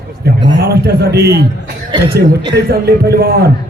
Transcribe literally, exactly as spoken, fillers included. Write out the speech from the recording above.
या महाराष्ट्रासाठी त्याचे वडील चांगले पैलवान.